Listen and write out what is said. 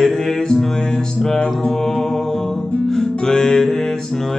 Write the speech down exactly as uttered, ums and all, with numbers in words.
Eres nuestro amor, tú eres nuestro.